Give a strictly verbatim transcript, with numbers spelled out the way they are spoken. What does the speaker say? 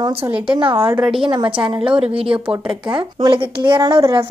சொல்லிட்டு நான் ஆல்ரெடியே நம்ம சேனலில் ஒரு வீடியோ போட்டிருக்கேன். உங்களுக்கு கிளியரான ஒரு.